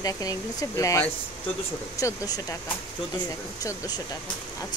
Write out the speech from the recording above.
দেখেন এগুলো হচ্ছে ব্ল্যাক। প্রাইস 1400 টাকা। 1400 টাকা। 1400 দেখেন 1400 টাকা। আচ্ছা।